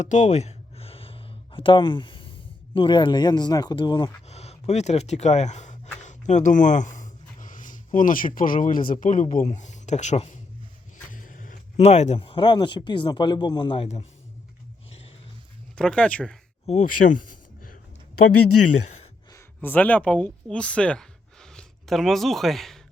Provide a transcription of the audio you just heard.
Готовий. А там, ну, реально, я не знаю, куди воно повітря втікає. Ну, я думаю, воно чуть позже вилізе по-любому. Так що найдем. Рано чи пізно по-любому найдем. Прокачую. В общем, победили. Заляпав усе тормозухой.